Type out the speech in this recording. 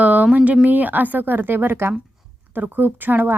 म्हणजे मी असं करते बरं का. तर खूप छान.